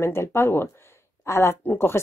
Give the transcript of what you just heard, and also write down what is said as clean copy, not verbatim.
El patchwork. Coges.